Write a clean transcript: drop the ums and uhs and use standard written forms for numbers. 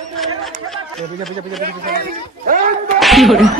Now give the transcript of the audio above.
पीछे पीछे पीछे पीछे।